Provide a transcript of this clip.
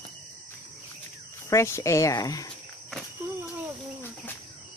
Fresh air.